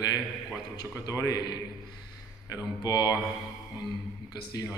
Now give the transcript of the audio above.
3-4 giocatori e era un po' un casino.